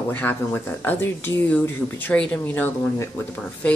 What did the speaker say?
What happened with that other dude who betrayed him, you know, the one with the burnt face.